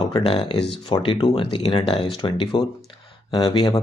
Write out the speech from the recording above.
Outer dia is 42 and the inner dia is 24. We have a